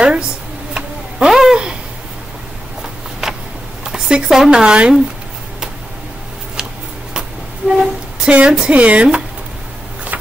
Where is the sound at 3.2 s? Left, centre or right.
Centre.